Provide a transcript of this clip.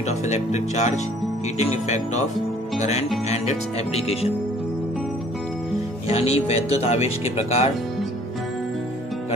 Of electric charge, heating effect of current and its application, यानी वैद्युत आवेश के प्रकार।